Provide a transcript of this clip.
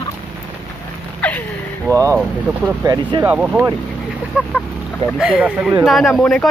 Wow, এটা পুরো প্যারিসের আবহাওয়ারই। প্যারিসের রাস্তাগুলো না না, মনে কর।